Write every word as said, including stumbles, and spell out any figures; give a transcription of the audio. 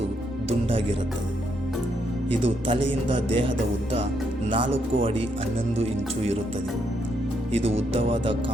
ದುಂಡಾಗಿರುತ್ತದೆ. ಇದು ತಲೆಯಿಂದ ದೇಹದ ಉದ್ದ ನಾಲ್ಕು ಅಡಿ ಹನ್ನೊಂದು ಇಂಚು ಇರುತ್ತದೆ. ಇದು ಉದ್ದವಾದ.